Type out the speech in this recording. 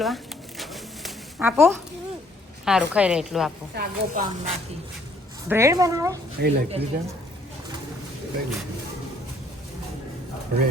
આપો, સારું, ખાઈ લે એટલું આપો. સાગો પામ નાખી. બ્રેડ બનાવે. એ લખ્યું છે.